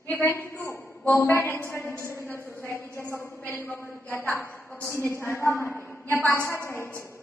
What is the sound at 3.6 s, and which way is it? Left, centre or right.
A woman's voice, left.